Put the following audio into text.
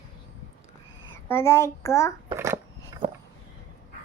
Iko.